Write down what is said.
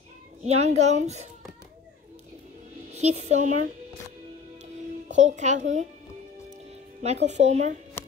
Yan Gomes, Heath Fillmore, Cole Calhoun, Michael Fulmer,